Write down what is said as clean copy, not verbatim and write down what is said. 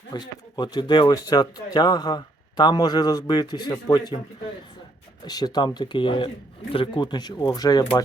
Ось, от іде ось ця тяга, там може розбитися, потім ще там такий є трикутничок. О, вже я бачу.